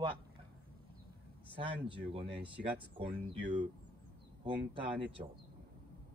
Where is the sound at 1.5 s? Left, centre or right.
Right.